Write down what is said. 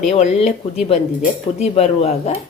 ಒಳ್ಳೆ ಕುದಿ ಬಂದಿದೆ. ಕುದಿ ಬರುವಾಗ.